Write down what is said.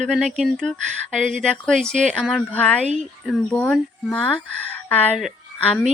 না কিন্তু। আর এই যে দেখো, এই যে আমার ভাই, বোন, মা আর আমি।